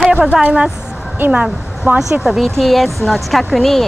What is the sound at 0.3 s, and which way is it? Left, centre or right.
A woman's voice, centre.